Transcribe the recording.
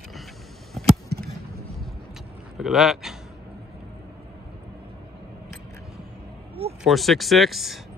Look at that. 466.